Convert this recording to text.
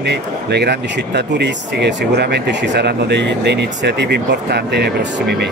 Le grandi città turistiche, sicuramente ci saranno delle iniziative importanti nei prossimi mesi.